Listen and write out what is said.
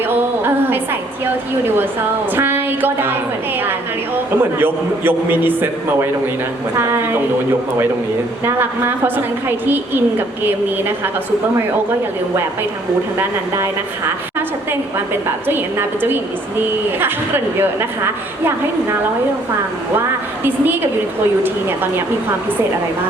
โอ เออ ไปใส่เที่ยวที่ Universal ใช่ก็ได้เหมือนกัน มาริโอ ก็เหมือนยก mini set มาไว้ตรงนี้นะ เหมือน ใช่ ที่ตรงโน้นยกมาไว้ตรงนี้ น่ารักมาก เพราะฉะนั้นใครที่อินกับเกมนี้นะคะ กับ Super Mario ก็อย่าลืมแวะไปทางบูธทางด้านนั้นได้นะคะถ้าชัดเจนของความเป็นแบบเจ้าหญิงแอนนาเป็นเจ้าหญิงดิสนีย์ต้องเกริ่นเยอะนะคะ อยากให้หนูนาเล่าให้เราฟังว่าดิสนีย์กับ Uniqlo UT เนี่ยตอนนี้มีความพิเศษอะไรบ้าง